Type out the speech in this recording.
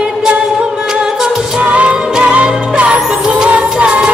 เดินเข้ามาของฉันนั้นรักมันหัวใจ